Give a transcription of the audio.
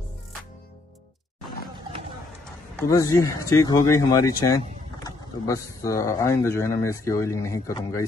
तो बस जी ठीक हो गई हमारी चैन। तो बस आइंदा जो है ना मैं इसकी ऑयलिंग नहीं करूँगा।